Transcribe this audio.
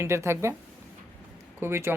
প্রিন্টের থাকবে, খুবই।